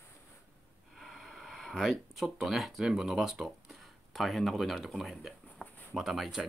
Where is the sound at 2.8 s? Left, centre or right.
Centre.